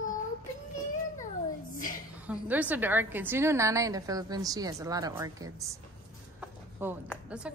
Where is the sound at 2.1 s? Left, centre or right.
Centre.